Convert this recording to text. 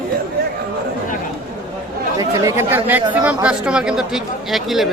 দেখছেন, এখানকার maximum customer কিন্তু ঠিক একই লেভেল।